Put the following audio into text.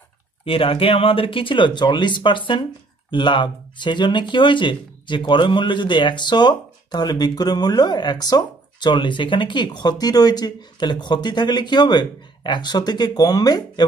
এর আগে আমাদের কি ছিল? 40% লাভ। সেই জন্য কি হয়েছে যে ক্রয় মূল্য যদি 100, তাহলে বিক্রয় মূল্য 140। এখানে কি ক্ষতি রয়েছে, তাহলে ক্ষতি থাকলে কি হবে? 100 থেকে কমবে।